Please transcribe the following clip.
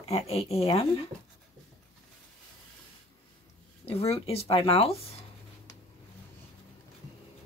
At 8 a.m. The route is by mouth.